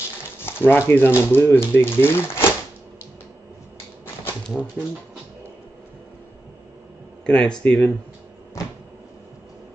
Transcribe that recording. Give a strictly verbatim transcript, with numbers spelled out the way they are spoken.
Rockies on the blue is Big B. Hoffman. Good night, Steven.